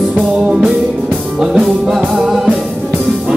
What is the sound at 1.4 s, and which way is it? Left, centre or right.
Music, centre.